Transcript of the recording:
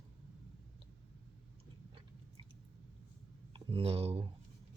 No.